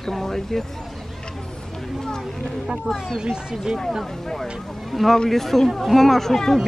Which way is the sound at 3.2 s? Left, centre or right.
Centre.